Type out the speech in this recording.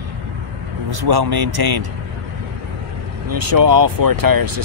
It was well maintained. I'm going to show all four tires just